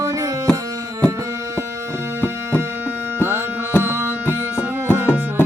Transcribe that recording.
Madhav.